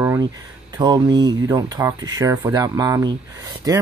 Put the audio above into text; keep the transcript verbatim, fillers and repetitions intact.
Told me you don't talk to sheriff without mommy. Damn.